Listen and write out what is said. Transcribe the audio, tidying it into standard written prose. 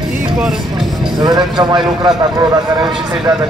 Să vedem ce-a mai lucrat acolo, dacă a reușit să-i dea de